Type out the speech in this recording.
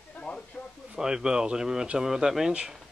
Five bells. Anybody want to tell me what that means?